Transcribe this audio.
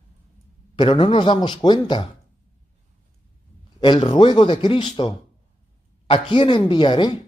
Pero no nos damos cuenta. El ruego de Cristo, ¿a quién enviaré?